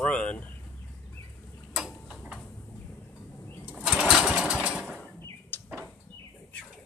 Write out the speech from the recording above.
Run.